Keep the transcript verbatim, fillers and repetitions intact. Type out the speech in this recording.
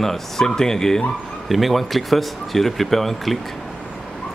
Now, same thing again. You make one click first. You already prepare one click.